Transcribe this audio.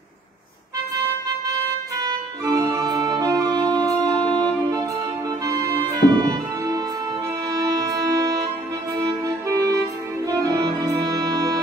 (no speech)